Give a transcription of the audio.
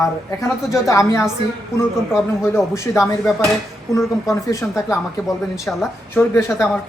আর এখানে তো যেহেতু আমি আসি, কোনো রকম প্রবলেম হলে অবশ্যই দামের ব্যাপারে কোনো রকম কনফিউশন থাকলে আমাকে বলবেন ইনশাআল্লাহ। শরীফের সাথে আমার।